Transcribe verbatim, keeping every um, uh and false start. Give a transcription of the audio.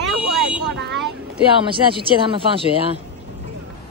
会过来。对呀，我们现在去接他们放学呀。